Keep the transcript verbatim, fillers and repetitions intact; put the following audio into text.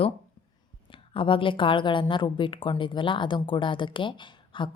ಆವಾಗಲೇ ಕಾಳುಗಳನ್ನು ರುಬ್ಬಿಟ್ಕೊಂಡಿದ್ವಲ್ಲ, ಅದನ್ನು ಕೂಡ ಅದಕ್ಕೆ ಹಾಕೊ.